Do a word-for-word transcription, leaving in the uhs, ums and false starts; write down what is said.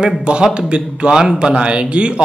बहुत विद्वान बनाएगी।